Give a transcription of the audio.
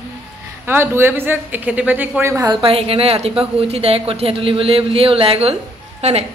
আমাৰ দুয়ে পিছে খেতি বাতি কৰি ভাল পায়, সেইকাৰণে ৰাতিপুৱা শুই উঠি ডাইৰেক্ট কঠীয়া তুলিবলৈ বুলিয়ে ওলাই গ'ল, হয় নাই?